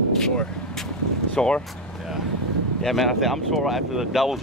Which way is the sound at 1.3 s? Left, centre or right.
Left.